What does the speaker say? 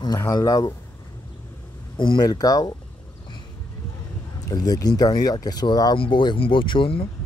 Más al lado, un mercado, el de Quinta Avenida, que eso da es un bochorno.